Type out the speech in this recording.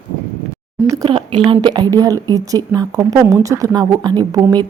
ఎందుకురా ఇలాంటి ఐడియాలు ఇచ్చి నా కొంప ముంచుతున్నావు అని భూమి.